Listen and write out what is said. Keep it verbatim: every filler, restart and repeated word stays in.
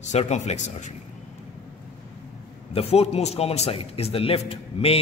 Circumflex artery. The fourth most common site is the left main.